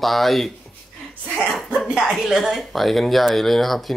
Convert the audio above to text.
ตาอีก แสบกันใหญ่เลย ไปกันใหญ่เลยนะครับที